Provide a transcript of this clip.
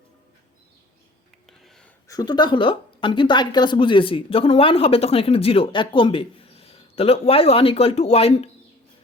সূত্রটা হলো, আমি কিন্তু আগে ক্লাসে বুঝিয়েছি, যখন ওয়ান হবে তখন এখানে জিরো, এক কমবে। তাহলে y one equal to y।